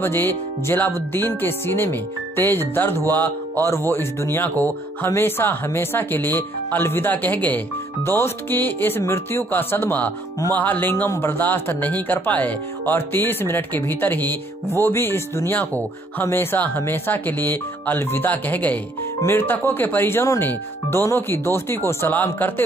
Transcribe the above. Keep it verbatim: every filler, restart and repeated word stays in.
बजे जलालुद्दीन के सीने में तेज दर्द हुआ और वो इस दुनिया को हमेशा हमेशा के लिए अलविदा कह गए। दोस्त की इस मृत्यु का सदमा महालिंगम बर्दाश्त नहीं कर पाए और तीस मिनट के भीतर ही वो भी इस दुनिया को हमेशा हमेशा के लिए अलविदा कह गए। मृतकों के परिजनों ने दोनों की दोस्ती को सलाम करते।